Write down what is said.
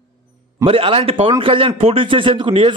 మరి అలాంటి పవన్ కళ్యాణ్ పోటీ చేసేందుకు.